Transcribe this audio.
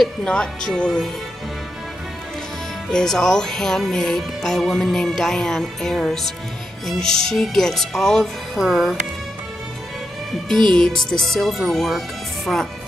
Knot jewelry is all handmade by a woman named Diane Ayers, and she gets all of her beads, the silver work, from